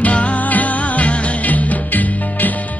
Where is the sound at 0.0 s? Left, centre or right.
Left.